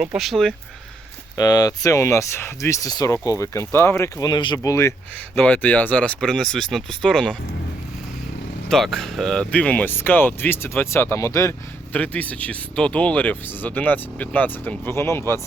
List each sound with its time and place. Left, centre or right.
0.2 s speech: centre
1.4 s speech: left
3.1 s speech: left
4.2 s speech: left
5.4 s speech: left
6.1 s speech: centre
8.7 s speech: centre
9.4 s speech: left
9.8 s speech: left
10.9 s speech: left
11.3 s speech: left
11.9 s speech: left
14.9 s speech: left